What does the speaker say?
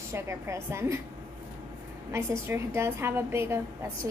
Sugar person. My sister does have a big sweet.